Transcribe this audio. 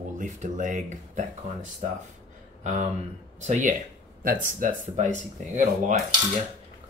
lift a leg, that kind of stuff. So yeah, that's the basic thing. I got a light here.